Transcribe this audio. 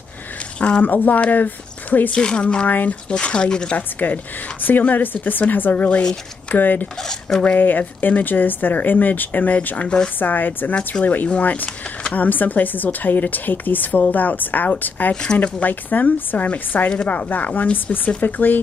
A lot of places online will tell you that that's good. So you'll notice that this one has a really good array of images that are image, image on both sides, and that's really what you want. Some places will tell you to take these foldouts out. I kind of like them, so I'm excited about that one specifically.